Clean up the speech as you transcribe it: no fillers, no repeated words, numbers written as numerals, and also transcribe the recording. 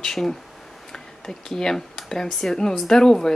Очень такие прям все, ну, здоровые.